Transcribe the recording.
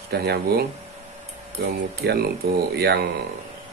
Sudah nyambung. Kemudian untuk yang